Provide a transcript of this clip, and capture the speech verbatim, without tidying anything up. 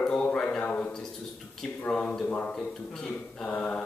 Goal right now is to, to keep growing the market, to keep uh,